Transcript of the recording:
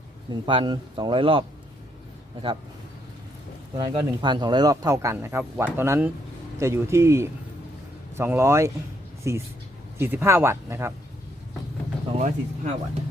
1,200 รอบ นะครับ ตัวนั้นก็ 1,200 รอบเท่ากันนะครับ วัตต์ตัวนั้นจะอยู่ที่ 245 วัตต์นะครับ 245 วัตต์